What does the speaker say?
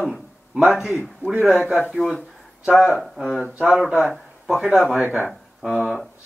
माथि उडिरहेका त्यो चारवटा पखेटा भएका।